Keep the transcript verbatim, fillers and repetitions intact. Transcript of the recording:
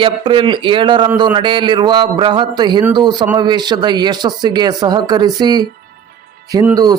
April ಏಳರಂದು ನಡೆಯಲಿರುವ ಬೃಹತ್ ಹಿಂದೂ ಸಮಾವೇಶದ ಯಶಸ್ಸಿಗೆ ಸಹಕರಿಸಿ ಹಿಂದೂ.